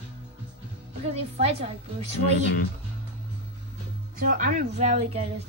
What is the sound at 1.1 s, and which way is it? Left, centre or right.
Speech, centre.